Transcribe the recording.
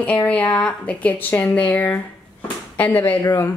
Area, the kitchen there, and the bedroom.